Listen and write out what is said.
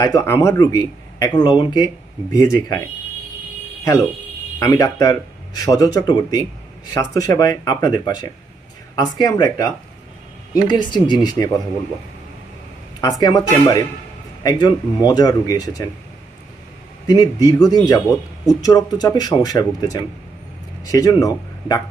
তাই তো আমার রুগী এখন লবণকে ভেজে খায়। হ্যালো, আমি ডাক্তার সজল চক্রবর্তী, স্বাস্থ্যসেবায় আপনাদের পাশে। আজকে আমরা একটা ইন্টারেস্টিং জিনিস নিয়ে কথা বলবো। আজকে আমার চেম্বারে একজন মজার রুগী এসেছেন। তিনি দীর্ঘদিন যাবৎ উচ্চ রক্তচাপের সমস্যায় ভুগতেছেন। সেজন্য ডাক্তার।